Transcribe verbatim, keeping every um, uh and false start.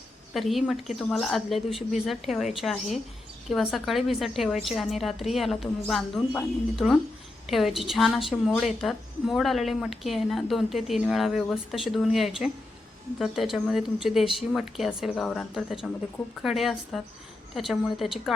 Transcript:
तर ही मटकी तुम्हाला आदल्या दिवशी भिजत ठेवायची आहे किंवा सकाळी भिजत ठेवायची आणि रात्री याला तुम्ही बांधून पाणी नितळून ठेवायचे. छान असे मोड येतात. मोड आलेले मटकी आहे ना, दोन ते तीन वेळा व्यवस्थित असे धुवून घ्यायचे. जर त्याच्यामध्ये तुमची देशी मटकी असेल गावरान, तर त्याच्यामध्ये खूप खडे असतात, त्याच्यामुळे त्याची.